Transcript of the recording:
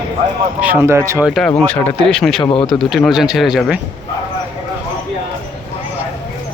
সন্ধ্যা 6টা এবং 6টা 30 মিনিট সম্ভবত দুটি নৌযান ছেড়ে যাবে।